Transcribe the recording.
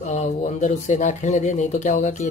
वो अंदर उससे ना खेलने दे, नहीं तो क्या होगा कि।